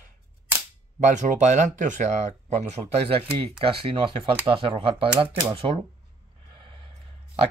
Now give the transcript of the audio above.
Va el solo para adelante, o sea, cuando soltáis de aquí casi no hace falta cerrojar para adelante, va solo.